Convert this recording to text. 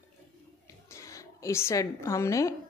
इस साइड हमने।